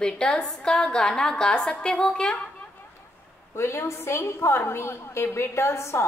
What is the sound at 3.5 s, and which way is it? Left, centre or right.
A woman's voice, left.